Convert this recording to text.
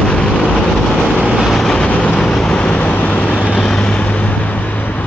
(no speech)